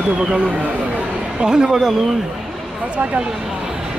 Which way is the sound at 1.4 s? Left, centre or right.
Right.